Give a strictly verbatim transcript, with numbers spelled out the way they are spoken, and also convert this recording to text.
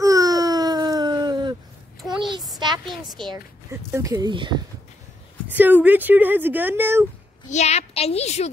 Uh, Tony, stop being scared. Okay. So Richard has a gun now? Yep, and he showed.